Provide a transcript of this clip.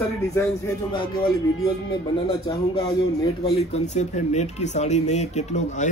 सारी डिजाइन है जो मैं आगे वाली वीडियोस में बनाना चाहूंगा। जो नेट वाली कंसेप्ट है, नेट की साड़ी नए कैटलॉग आए।